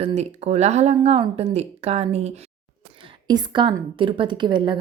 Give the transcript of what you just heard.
కోలాహలంగా ఉంటుంది. కానీ ఇస్కాన్ తిరుపతికి.